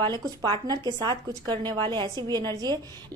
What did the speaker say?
वाले, कुछ पार्टनर के साथ कुछ करने वाले, ऐसी भी एनर्जी है।